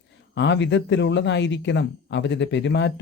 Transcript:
ആ വിധത്തിലുള്ളതായിരിക്കണം അവരുടെ പെരുമാറ്റം.